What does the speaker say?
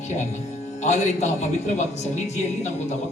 ಅಲ್ಲ. ಆದರೆ ಇಂತಹ ಪವಿತ್ರವಾದ ಸನ್ನಿಧಿಯಲ್ಲಿ ನಮಗೊಂದು.